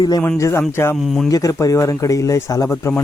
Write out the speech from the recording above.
इलय म्हणजेच आमच्या मुणगेकर परिवारांकडे इलय सालाबादप्रमाणे.